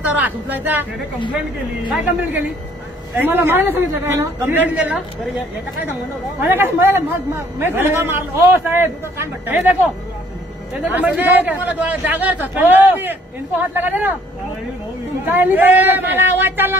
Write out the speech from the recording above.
हात उचलायचा. त्याने कंप्लेंट केली. काय कंप्लेंट केली? तुम्हाला मारायला सांगितलं काय ना? कंप्लेंट केली बरं, याचा काय संबंध होता? माझ्या काय मला का मारलं? ओ साहेब, तुझं कान भट्टा. ये देखो, ये देखो, मैं दिखाऊं क्या? तुम्हाला जागा ओ, इनको हाथ लगा देना. तुम काय नहीं. मला आवाज चालला.